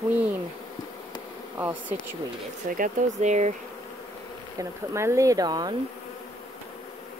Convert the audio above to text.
Queen all situated. So I got those there. Gonna put my lid on.